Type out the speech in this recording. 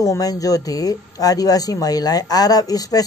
Women जो थी, आदिवासी महिलाएं, are of.